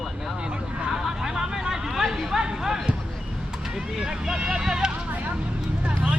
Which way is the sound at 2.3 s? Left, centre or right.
Centre.